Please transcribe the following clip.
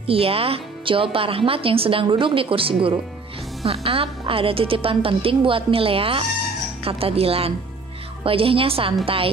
Iya, jawab Pak Rahmat yang sedang duduk di kursi guru. Maaf, ada titipan penting buat Milea, kata Dilan. Wajahnya santai.